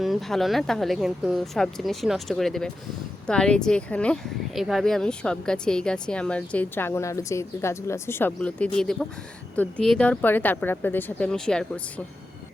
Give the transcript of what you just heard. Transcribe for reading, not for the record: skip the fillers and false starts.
ভালো না, তাহলে কিন্তু সব জিনিসই নষ্ট করে দেবে। তো আর এই যে এখানে এভাবে আমি সব গাছে, এই গাছে আমার যে ড্রাগন আরও যে গাছগুলো আছে সবগুলোতে দিয়ে দেবো। তো দিয়ে দেওয়ার পরে তারপর আপনাদের সাথে আমি শেয়ার করছি।